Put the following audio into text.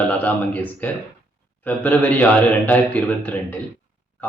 Latha Mangeshkar February 6, 2022இல்.